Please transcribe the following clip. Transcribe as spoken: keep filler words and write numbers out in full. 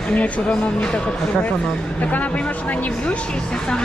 Нет, что-то она мне так открывается. А как она? Так она, понимаешь, она не бьющаяся, сама.